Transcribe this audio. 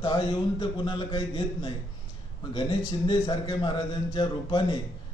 येऊन तर कोणाला काही देत नाही, मग गणेश शिंदे सारख्या महाराजांच्या रूपाने.